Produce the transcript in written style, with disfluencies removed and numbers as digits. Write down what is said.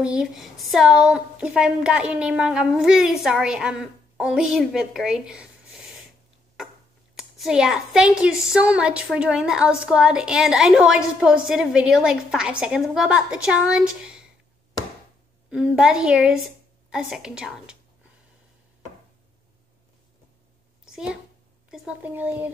Believe. So if I got your name wrong, I'm really sorry. I'm only in 5th grade. So yeah, thank you so much for joining the L Squad. And I know I just posted a video like 5 seconds ago about the challenge, but here's a second challenge. So yeah, there's nothing really.